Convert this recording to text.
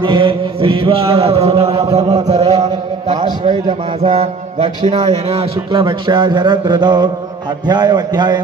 విశ్వావసునామ సంవత్సర ఆశ్వయుజమాస దక్షిణాయన శుక్లపక్ష శరదృతౌ అధ్యాయ.